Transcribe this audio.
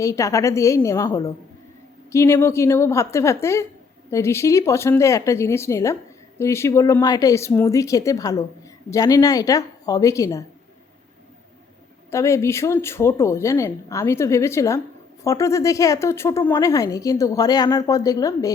এই টাকাটা দিয়েই নেওয়া হলো। কী নেবো কী নেবো ভাবতে ভাবতে ঋষিরই পছন্দের একটা জিনিস নিলাম। তো ঋষি বললো, মা এটা স্মুদি খেতে ভালো, জানি না এটা হবে কি না, তবে ভীষণ ছোটো জানেন। আমি তো ভেবেছিলাম ফটোতে দেখে এত ছোট মনে হয়নি, কিন্তু ঘরে আনার পর দেখলাম।